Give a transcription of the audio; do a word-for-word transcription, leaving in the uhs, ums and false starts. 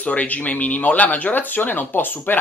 Regime minimo. La maggiorazione non può superare